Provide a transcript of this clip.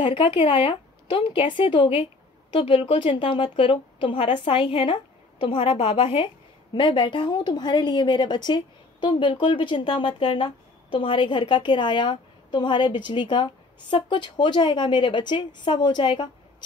घर का किराया तुम कैसे दोगे? तो बिल्कुल चिंता मत करो, तुम्हारा साईं है ना, तुम्हारा बाबा है, मैं बैठा हूँ तुम्हारे लिए मेरे बच्चे, तुम बिल्कुल भी चिंता मत करना। तुम्हारे घर का किराया, तुम्हारे बिजली का सब कुछ हो जाएगा मेरे बच्चे, सब हो जाएगा।